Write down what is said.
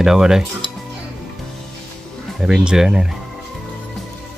Đấu vào đây. Ở bên dưới này này.